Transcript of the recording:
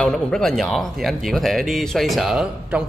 Nó cũng rất là nhỏ thì anh chị có thể đi xoay sở trong.